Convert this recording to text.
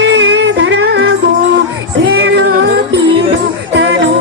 ગરબો ઘેલો કીધો.